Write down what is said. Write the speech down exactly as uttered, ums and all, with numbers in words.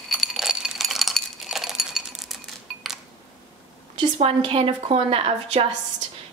Just one can of corn that I've just